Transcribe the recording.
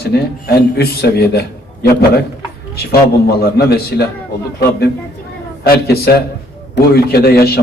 En üst seviyede yaparak şifa bulmalarına vesile olduk. Rabbim herkese bu ülkede yaşam.